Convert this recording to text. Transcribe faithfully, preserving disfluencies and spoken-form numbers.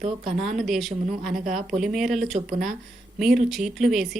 కనాను దేశమును అనగా పొలిమేరల చొప్పున మీరు చీట్లు వేసి.